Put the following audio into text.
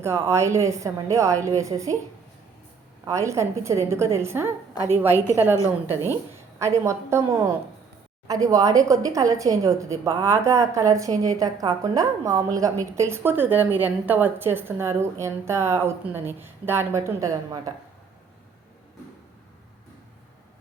ఇంకా ఆయిల్ వేస్తామండి. ఆయిల్ వేసేసి, ఆయిల్ కనిపించదు ఎందుకో తెలుసా, అది వైట్ కలర్లో ఉంటుంది. అది మొత్తము అది వాడే కొద్దీ కలర్ చేంజ్ అవుతుంది. బాగా కలర్ చేంజ్ అయితే కాకుండా మామూలుగా మీకు తెలిసిపోతుంది కదా మీరు ఎంత వర్క్ చేస్తున్నారు ఎంత అవుతుందని, దాన్ని బట్టి ఉంటుంది అనమాట.